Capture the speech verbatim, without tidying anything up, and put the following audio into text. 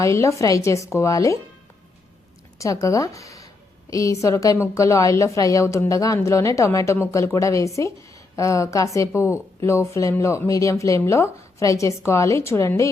ఆయిల్లో ఫ్రై చేసుకోవాలి. చక్కగా ఈ సొరకాయ ముక్కలు ఆయిల్లో ఫ్రై అవుతుండగా అందులోనే టొమాటో ముక్కలు కూడా వేసి కాసేపు లో ఫ్లేమ్లో, మీడియం ఫ్లేమ్లో ఫ్రై చేసుకోవాలి. చూడండి.